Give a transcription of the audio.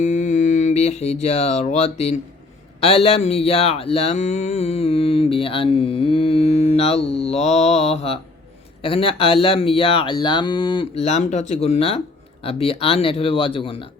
বিহিজারাতিন আলাম ইয়ালাম বিআন্নাল্লাহ। এখানে আলাম ইয়ালাম, লামটা হচ্ছে গুন্না, আর বি আন এটা হলো ওয়াজিব গুন্না।